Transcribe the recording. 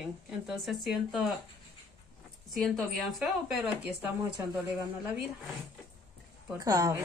Entonces siento bien feo, pero aquí estamos echándole ganas a la vida. Porque no.